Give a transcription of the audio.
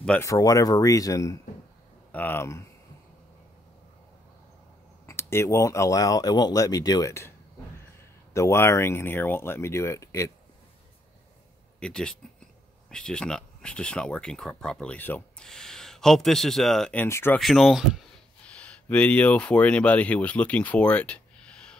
But for whatever reason, it won't let me do it. The wiring in here won't let me do it. It's just not working properly. So hope this is a instructional video for anybody who was looking for it.